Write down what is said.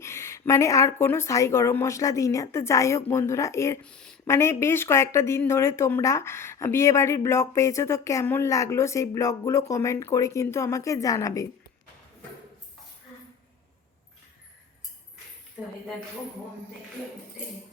মানে আর কোনো সাই গরম মশলা দিই না। তো যাই হোক বন্ধুরা, এর মানে বেশ কয়েকটা দিন ধরে তোমরা বিয়েবাড়ির ব্লগ পেয়েছো, তো কেমন লাগলো সেই ব্লগগুলো কমেন্ট করে কিন্তু আমাকে জানাবে। তো এই দেখো ঘুম থেকে উঠে।